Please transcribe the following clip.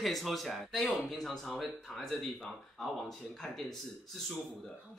可以抽起来，但因为我们平常常常会躺在这地方，然后往前看电视，是舒服的。